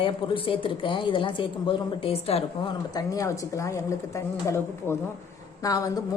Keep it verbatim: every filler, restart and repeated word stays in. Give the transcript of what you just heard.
நிறையா பொருள் சேர்த்துருக்கேன். இதெல்லாம் சேர்க்கும்போது ரொம்ப டேஸ்ட்டாக இருக்கும். நம்ம தண்ணியாக வச்சுக்கலாம். எங்களுக்கு தண்ணி இந்த அளவுக்கு போதும். நான் வந்து.